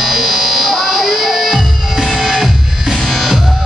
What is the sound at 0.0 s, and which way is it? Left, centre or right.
Music, centre.